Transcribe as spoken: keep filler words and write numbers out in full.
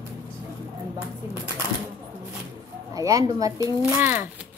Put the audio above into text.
Unboxing. Ayan, dumating na.